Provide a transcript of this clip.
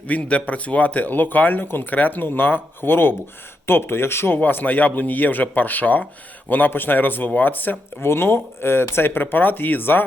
Він буде працювати локально, конкретно на хворобу. Тобто, якщо у вас на яблуні є вже парша, вона починає розвиватися, цей препарат її.